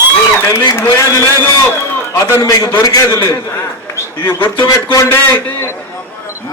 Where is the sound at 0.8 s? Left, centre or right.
Left.